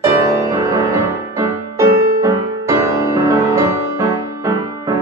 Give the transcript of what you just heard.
(no speech)